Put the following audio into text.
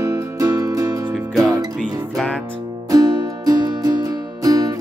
So we've got B flat,